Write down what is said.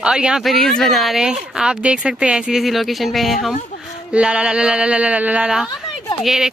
और यहाँ पे रील्स बना रहे हैं। आप देख सकते हैं ऐसी जैसी लोकेशन पे हैं हम। ला ला ला ला ला ला ला ला ला ला। ये।